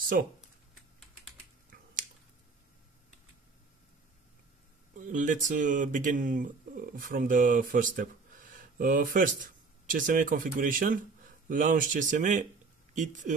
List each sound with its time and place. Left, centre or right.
0.1 s speech: right
1.7 s a sound: right
4.9 s speech: right